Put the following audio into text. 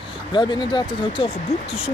We hebben inderdaad het hotel geboekt.